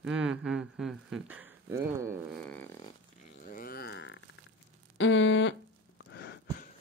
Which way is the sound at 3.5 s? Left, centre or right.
Left.